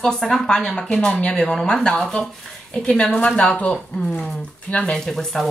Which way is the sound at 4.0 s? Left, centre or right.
Centre.